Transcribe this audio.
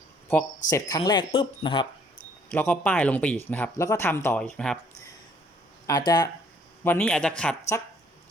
พอเสร็จครั้งแรกปุ๊บนะครับ เราก็ป้ายลงไปอีกนะครับ แล้วก็ทำต่ออีกนะครับ อาจจะ วันนี้อาจจะขัดสัก